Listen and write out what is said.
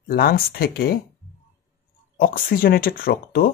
Lungs থেকে oxygenated রক্ত।